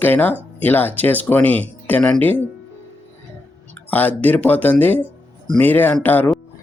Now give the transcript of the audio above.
అయినా ఇలా చేసుకొని తినండి, అదిరిపోతుంది. మీరే అంటారు.